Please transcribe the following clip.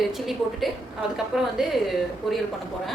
Chilli போட்டுட்டு அதுக்கப்புறம் வந்து பொரியல் பண்ண போகிறேன்.